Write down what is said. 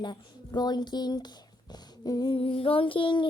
Ron King. Ron King.